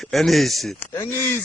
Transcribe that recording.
En iyisi. En iyisi.